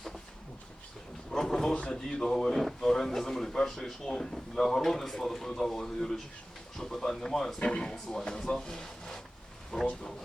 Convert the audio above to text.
Про продовження дії договорів оренди землі. Перше йшло для городництва, доповідав Олег Юрійович. Якщо питань немає, ставлю на голосування за. Проти.